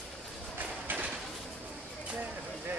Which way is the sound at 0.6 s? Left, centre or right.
Right.